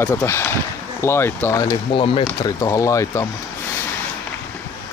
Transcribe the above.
Tätä laitaa, eli mulla on metri tuohon laitaan. Mutta.